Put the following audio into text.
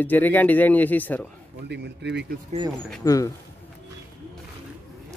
Jerrycan design చేసి ఇస్తారు. Only military వెహికల్స్కే ఉంటాయి.